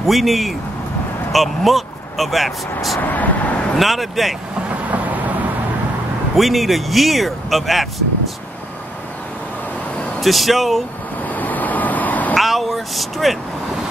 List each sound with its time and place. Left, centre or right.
0.0 s speech: centre
3.0 s vehicle: left
3.7 s speech: centre
6.3 s speech: centre
10.2 s speech: centre
11.2 s vehicle: left
12.4 s vehicle: centre